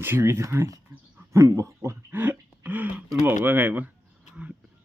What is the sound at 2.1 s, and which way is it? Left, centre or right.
Speech, right.